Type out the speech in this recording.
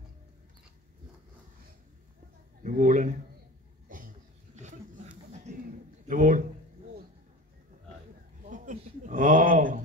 Ni vula ni. Ni vula. Oh.